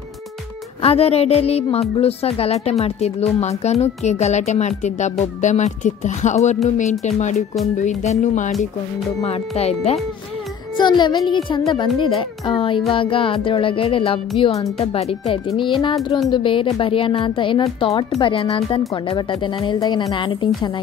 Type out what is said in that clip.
ಅದರ ಎಡೆಯಲ್ಲಿ ಮಗಳು ಸಹ ಗಲಾಟೆ ಮಾಡ್ತಿದ್ಲು, ಮಗನೂ ಗಲಾಟೆ ಮಾಡ್ತಿದ್ದ, ಬೊಬ್ಬೆ ಮಾಡ್ತಿದ್ದ. ಅವರನ್ನು ಮೇಂಟೈನ್ ಮಾಡಿಕೊಂಡು ಇದನ್ನು ಮಾಡಿಕೊಂಡು ಮಾಡ್ತಾಯಿದ್ದೆ. ಸೊ ಒಂದು ಲೆವೆಲ್ಗೆ ಚಂದ ಬಂದಿದೆ. ಇವಾಗ ಅದರೊಳಗಡೆ ಲವ್ you ಅಂತ ಬರಿತಾ ಇದ್ದೀನಿ. ಏನಾದರೂ ಒಂದು ಬೇರೆ ಬರೆಯೋಣ ಅಂತ, ಏನಾದ್ರು ಥಾಟ್ ಬರೆಯೋಣ ಅಂತ ಅಂದ್ಕೊಂಡೆ. ಬಟ್ ಅದೇ ನಾನು ಹೇಳ್ದಾಗೆ ನನ್ನ ಹ್ಯಾಂಡ್ ರೈಟಿಂಗ್ ಚೆನ್ನಾಗಿ.